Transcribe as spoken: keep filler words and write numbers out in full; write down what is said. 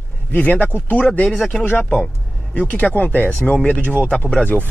Vivendo a cultura deles aqui no Japão. E o que que acontece? Meu medo de voltar pro Brasil.